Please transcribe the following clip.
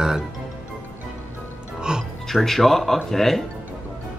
Trick shot, okay.